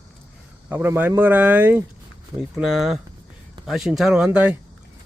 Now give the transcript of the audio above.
아브라 많이 먹어라. 이쁘나. 아신 자러 간다.